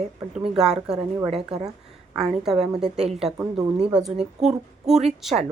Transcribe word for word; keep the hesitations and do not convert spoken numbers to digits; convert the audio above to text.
पण तुम्ही गार करा आणि वड्या करा आणि तव्यामध्ये तेल टाकून दोन्ही बाजूने कुरकुरीत शालो.